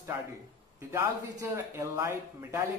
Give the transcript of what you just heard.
Started. The dial feature a light metallic